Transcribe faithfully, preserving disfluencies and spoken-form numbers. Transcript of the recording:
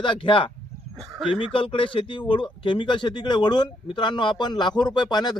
घ्या. केमिकलकडे शेती वळू केमिकल शेतीकडे वळून मित्रांनो, आपण लाखो रुपये पाण्यात.